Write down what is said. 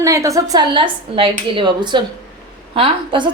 नाही, तसंच चाललास. लाईट गेले बाबू, चल. हां, तसंच.